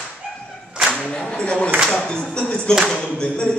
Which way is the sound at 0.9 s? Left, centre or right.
Centre.